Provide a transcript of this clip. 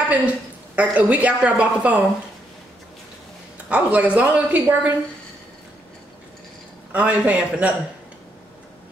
Happened like a week after I bought the phone. I was like, as long as it keep working, I ain't paying for nothing.